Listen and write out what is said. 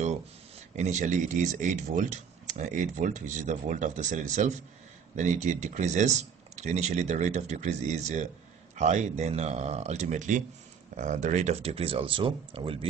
So initially it is 8 volt, 8 volt, which is the volt of the cell itself. Then it decreases. So initially the rate of decrease is high, then ultimately the rate of decrease also will be.